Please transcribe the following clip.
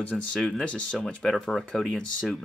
In suit, and this is so much better for a Cody in suit,